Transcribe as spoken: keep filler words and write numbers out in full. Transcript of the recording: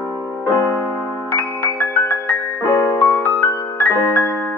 (no speech)